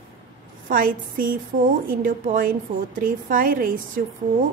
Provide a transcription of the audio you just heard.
5C4 into 0.435 raised to 4.